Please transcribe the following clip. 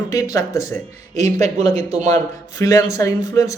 Rooted রাখতেছে? এই ইম্প্যাক্টগুলো কি তোমার ফ্রিল্যান্সার ইনফ্লুয়েন্সার?